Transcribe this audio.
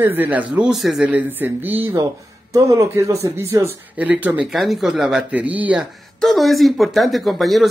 De las luces, del encendido, todo lo que es los servicios electromecánicos, la batería, todo es importante, compañeros.